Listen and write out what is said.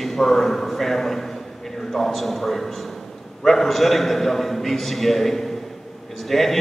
Keep her and her family in your thoughts and prayers. Representing the WBCA is Daniel.